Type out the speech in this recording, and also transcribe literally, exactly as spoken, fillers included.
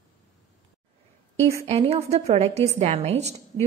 If any of the product is damaged due